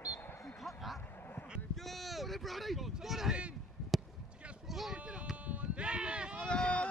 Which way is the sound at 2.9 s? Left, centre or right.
Centre.